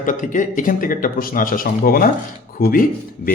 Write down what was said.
থেকে এখান থেকে একটা প্রশ্ন আসার সম্ভাবনা খুবই বেশি।